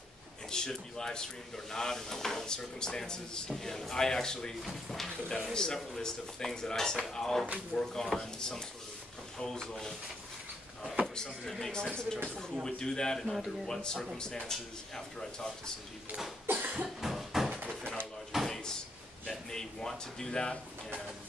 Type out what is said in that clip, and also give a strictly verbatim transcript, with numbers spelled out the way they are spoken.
And should it be live streamed or not, and under what circumstances. And I actually put that on a separate list of things that I said I'll work on some sort of proposal uh, for something that makes sense in terms of who would do that and under what circumstances, after I talk to some people um, within our larger base that may want to do that. And